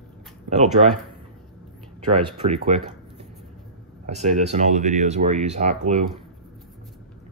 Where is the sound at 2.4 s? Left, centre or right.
Centre.